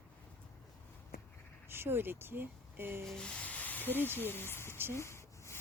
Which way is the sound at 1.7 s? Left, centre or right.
Right.